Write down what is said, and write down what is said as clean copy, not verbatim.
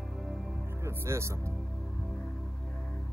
She could have said something.